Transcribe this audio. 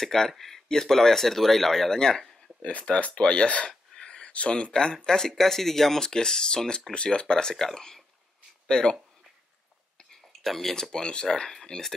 Secar y después la vaya a hacer dura y la vaya a dañar. Estas toallas son casi, casi digamos que son exclusivas para secado, pero también se pueden usar en este.